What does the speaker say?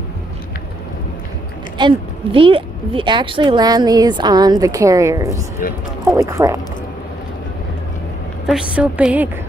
And they actually land these on the carriers. Yeah. Holy crap. They're so big.